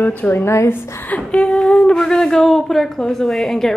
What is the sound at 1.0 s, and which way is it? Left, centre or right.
Speech, left.